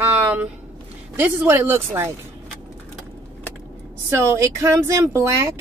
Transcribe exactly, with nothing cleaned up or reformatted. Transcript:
Um, this is what it looks like. So it comes in black.